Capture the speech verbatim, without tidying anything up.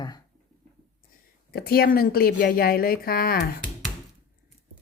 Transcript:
กระเทียมหนึ่งกลีบใหญ่ ๆ เลยค่ะ